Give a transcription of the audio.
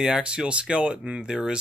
The axial skeleton, there is